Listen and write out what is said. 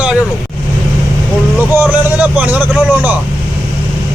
താഴെയുള്ളൂ. Full 4 ലൈനൊന്നുമില്ല, പണി നടക്കണുള്ളൂണ്ടോ.